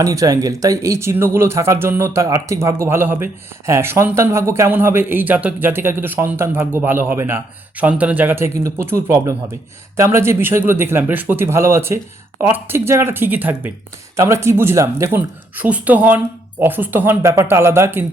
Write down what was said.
মানি triangle. তাই এই চিহ্নগুলো থাকার জন্য তার আর্থিক ভাগ্য ভালো হবে। হ্যাঁ, সন্তান ভাগ্য কেমন হবে? এই জাতক জাতিকার কিন্তু সন্তান ভাগ্য ভালো হবে না, সন্তানের জায়গা থেকে কিন্তু প্রচুর প্রবলেম হবে। তাই আমরা যে বিষয়গুলো দেখলাম, বৃহস্পতি ভালো আছে, আর্থিক জায়গাটা ঠিকই থাকবে। তা আমরা কি বুঝলাম? দেখুন, সুস্থ হন অসুস্থ হন ব্যাপারটা আলাদা, কিন্তু।